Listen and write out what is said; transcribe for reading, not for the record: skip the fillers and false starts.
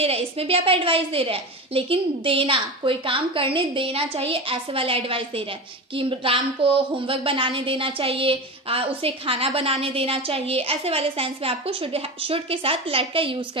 रहे हैं, इसमें भी आप एडवाइस दे रहे हैं, लेकिन देना, कोई काम करने देना चाहिए, ऐसे वाला एडवाइस दे रहा है कि राम को होमवर्क बनाने देना चाहिए, उसे खाना बनाने देना चाहिए, ऐसे वाले सेंस में आपको शुड के साथ लेट का यूज।